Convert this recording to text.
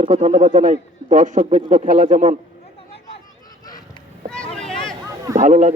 ধন্যবাদ জানাই। দর্শক ব্যতীত খেলা যেমন ভালো লাগে।